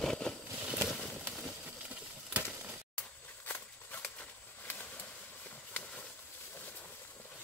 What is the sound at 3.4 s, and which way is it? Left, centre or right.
Walk, left.